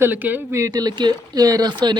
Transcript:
వీటికి ఏ రసాయన.